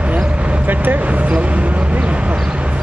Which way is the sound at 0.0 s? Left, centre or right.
Right.